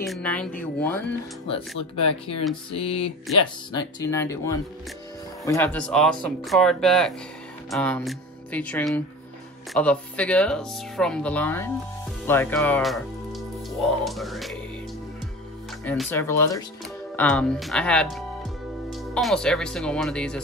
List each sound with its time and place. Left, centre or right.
0.0 s speech: centre
2.0 s speech: centre
15.8 s speech: centre